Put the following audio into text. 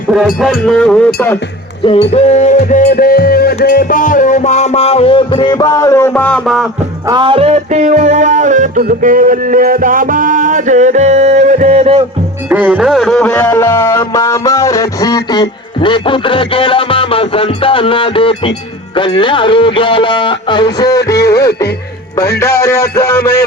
प्रसन्न होता. जय देव जय देव जय बाळू मामा, ओ श्री बाळू मामा, आरती ओवाळू तुझ कैवल्य धामा. जय देव जय देव. दीन डुब्याला मामा रक्षिती, पुत्र केला मामा संतांना देती, कन्या रोग्याला औषधी होती, भंडाऱ्याचा.